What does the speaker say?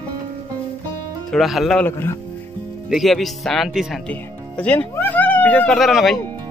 थोड़ा हल्ला वल्ला करो। देखिए अभी शांति शांति है। सचिन पीछे करते रहना भाई।